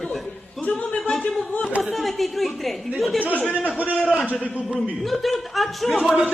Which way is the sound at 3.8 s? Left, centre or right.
Right.